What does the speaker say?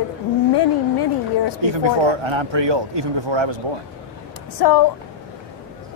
Many, many years before Even before, and I'm pretty old, even before I was born. So.